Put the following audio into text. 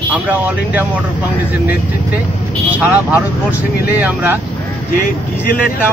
আমরা all India motor কংগ্রেসের নেতৃত্বে সারা ভারতবর্ষে মিলে আমরা যে ডিজেলের দাম।